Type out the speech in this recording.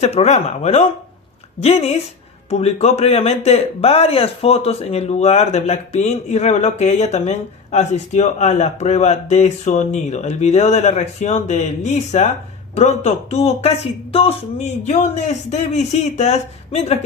Programa. Bueno, Jennie publicó previamente varias fotos en el lugar de Blackpink y reveló que ella también asistió a la prueba de sonido. El video de la reacción de Lisa pronto obtuvo casi 2 millones de visitas, mientras que